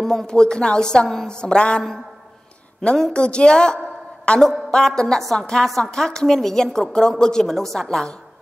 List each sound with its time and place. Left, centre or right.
0.0 s a woman's voice: centre
5.2 s a woman's voice: centre